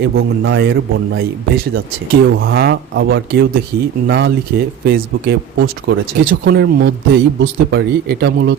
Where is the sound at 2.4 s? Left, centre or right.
Right.